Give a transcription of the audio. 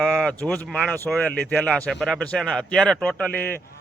જૂજ માણસોએ લીધેલા છે, બરાબર છે. અને અત્યારે ટોટલી